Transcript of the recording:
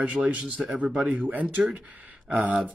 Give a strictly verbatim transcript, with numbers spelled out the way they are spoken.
Congratulations to everybody who entered. Uh,